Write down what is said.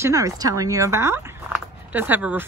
I was telling you about. Does have a